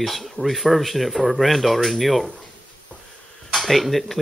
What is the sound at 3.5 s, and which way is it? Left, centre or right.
Speech, centre.